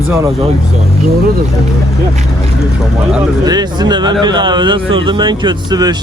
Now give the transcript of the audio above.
Alacağı güzel. Doğrudur. Değilsin de ben bir kahvede sordum, en kötüsü 5.